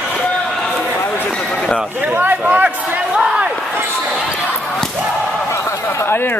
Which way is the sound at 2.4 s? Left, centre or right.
Right.